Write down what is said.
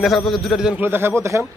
এখন আপনাকে দুটো ডিজাইন খুলে দেখাবো। দেখেন।